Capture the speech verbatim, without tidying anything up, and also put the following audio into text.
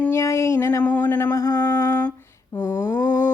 నమో నమః. ఓ.